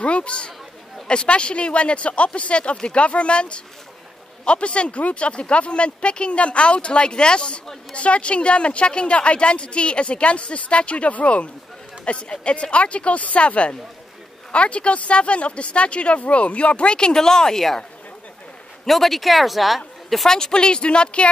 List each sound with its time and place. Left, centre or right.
0.0 s speech: left; by 17.8 s centre
18.9 s speech: centre
20.2 s speech: centre